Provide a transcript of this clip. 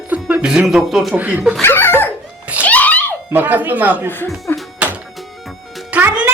Bizim doktor çok iyi. Makasla ne yapıyorsun? Karnına.